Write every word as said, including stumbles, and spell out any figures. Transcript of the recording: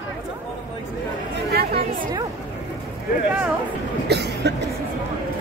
Still. Girls.